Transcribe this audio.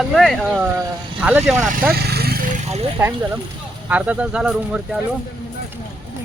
चाललोय. झालं जेवण आत्ताच आलो, टाईम झाला, अर्धा तास झाला रूमवरती आलो.